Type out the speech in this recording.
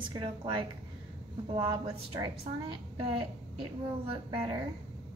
It's gonna look like a blob with stripes on it, but it will look better.